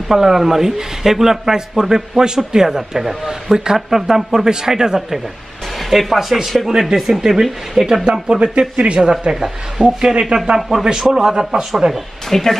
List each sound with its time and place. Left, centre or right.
0.1 s a man's voice: centre
5.8 s a man's voice: centre
8.0 s a man's voice: right
9.3 s a man's voice: centre
11.8 s speech: right
12.3 s speech: centre